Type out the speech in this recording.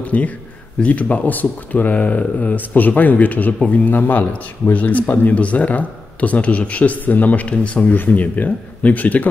Nich liczba osób, które spożywają wieczerzę, powinna maleć, bo jeżeli spadnie do zera, to znaczy, że wszyscy namaszczeni są już w niebie, no i przyjdzie